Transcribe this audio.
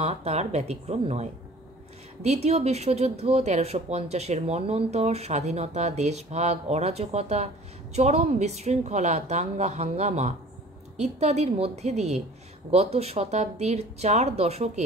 তার ব্যতিক্রম নয়। দ্বিতীয় বিশ্বযুদ্ধ, 1350-এর মন্বন্তর, স্বাধীনতা, দেশভাগ, অরাজকতা, চরম বিশৃঙ্খলা, দাঙ্গা হাঙ্গামা ইত্যাদির মধ্যে দিয়ে গত শতাব্দীর 4 দশকে।